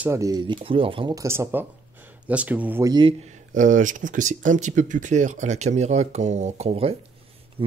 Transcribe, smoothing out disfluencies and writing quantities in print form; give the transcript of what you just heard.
Ça, les couleurs vraiment très sympas. Là, ce que vous voyez, je trouve que c'est un petit peu plus clair à la caméra qu'en vrai.